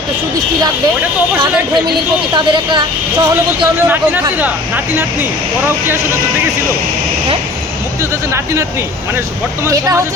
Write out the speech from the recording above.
একটা সুদৃষ্টি রাখবে, ওটা তো অবশ্যই রাখবে, তাদের ফ্যামিলির প্রতি তাদের একটা সহানুভূতি অন্যরকম থাকবে। নাতি নাতনি ওরাও কি আসলে যুদ্ধে গেছিল? হ্যাঁ, মুক্তিযোদ্ধা যে নাতি নাতনি, মানে বর্তমান সমাজে। এটা হচ্ছে।